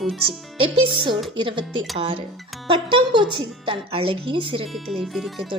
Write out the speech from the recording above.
பூச்சி எபிசோட் 26. பட்டாம்பூச்சி தன் அழகிய சிறகுகளை விரிக்க.